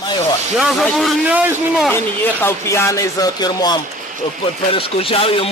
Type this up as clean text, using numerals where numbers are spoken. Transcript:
Його. Я забороняю знімати. Він їхав п'яний за кермом, перешкоджав йому.